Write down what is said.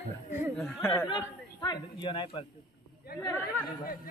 ଇଏ ନାଇଁ ପାରୁଛୁ।